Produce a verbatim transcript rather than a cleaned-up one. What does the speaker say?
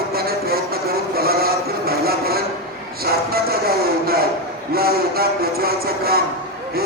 प्रयत्न करून तळागाळातील महिलापर्यंत शासनाच्या ज्या योजना आहेत, या योजना पोचवायचं काम हे.